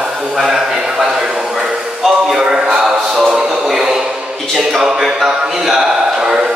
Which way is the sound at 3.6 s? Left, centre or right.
Centre.